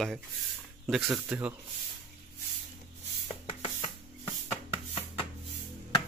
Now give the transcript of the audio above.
है, देख सकते हो।